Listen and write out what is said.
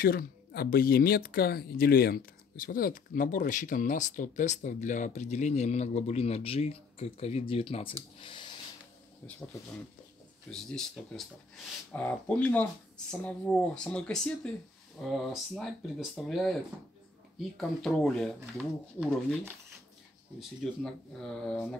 АБЕ-метка и дилюент. То есть вот этот набор рассчитан на 100 тестов для определения иммуноглобулина G к COVID-19. То есть вот это, то есть здесь 100 тестов. А помимо самой кассеты, Snipe предоставляет и контроли двух уровней. То есть идет на